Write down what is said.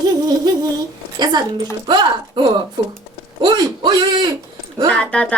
Я задом біжу. А! О, фух. Ой, ой, ой, ой. А! Да.